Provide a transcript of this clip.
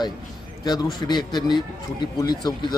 आहे. त्या दृष्टीने एक त्यांनी छोटी पोलीस चौकी जर